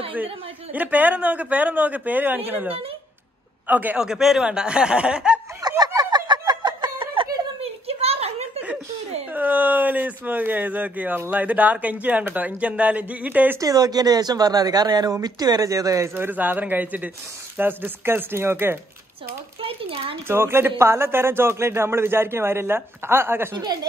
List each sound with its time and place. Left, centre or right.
0.7 s speech: right
4.0 s speech: centre
5.6 s a sound: right
7.4 s a sound: right
9.3 s speech: right
13.6 s speech: right
16.2 s a man's voice: right
20.2 s a man's voice: right